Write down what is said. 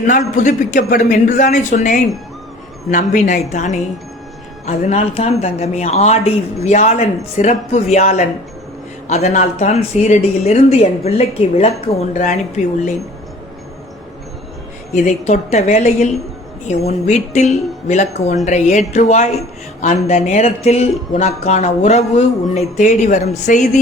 என்னால் புதுப்பிக்கப்படும் என்றுதானே சொன்னேன். நம்பினாய் தானே? அதனால் தான் தங்கமே ஆடி வியாழன் சிறப்பு வியாழன். அதனால் தான் சீரடியிலிருந்து என் பிள்ளைக்கு விளக்கு ஒன்று அனுப்பி உள்ளேன். இதை தொட்ட வேளையில் நீ உன் வீட்டில் விளக்கு ஒன்றை ஏற்றுவாய். அந்த நேரத்தில் உனக்கான உறவு உன்னை தேடி வரும் செய்தி.